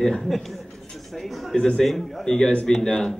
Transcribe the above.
Yeah. It's the same. It's the same. You guys been